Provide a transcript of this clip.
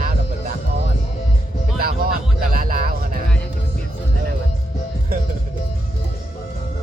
าวน่ะเป็นตาฮ้อน เป็นตาฮ้อน เป็นตาลาวๆ หั่นนะ ยังจะไปเปลี่ยนชุดแล้วนะ